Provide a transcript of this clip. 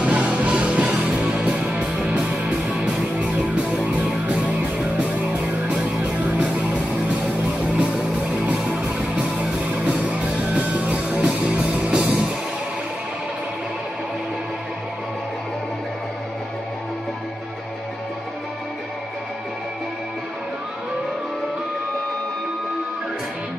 (no speech)